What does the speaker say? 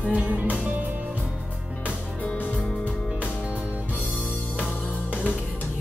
While I look at you.